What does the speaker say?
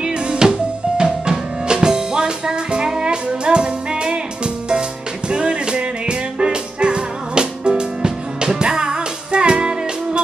You. Once I had a loving man, as good as any in this town. But now I'm sad and